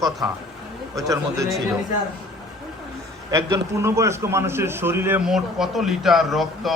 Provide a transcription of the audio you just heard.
কথা ওইটার মধ্যে ছিল। একজন পূর্ণবয়স্ক মানুষের শরীরে মোট কত লিটার রক্ত?